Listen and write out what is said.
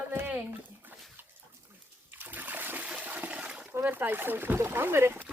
Маленькі. Повертайся ось до камери.